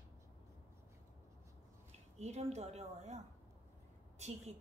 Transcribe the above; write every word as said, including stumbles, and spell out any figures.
이름도 어려워요. 디기.